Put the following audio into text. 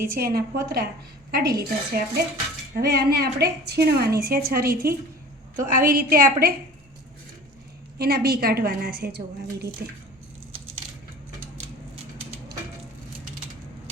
છે એના ફોતરા કાઢી લીધા છે આપણે. હવે આને આપણે છીણવાની છે છરીથી. તો આવી રીતે આપણે એના બી કાઢવાના છે, જો આવી રીતે.